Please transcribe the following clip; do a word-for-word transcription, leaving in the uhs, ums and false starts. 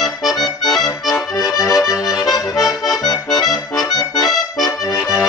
(no speech)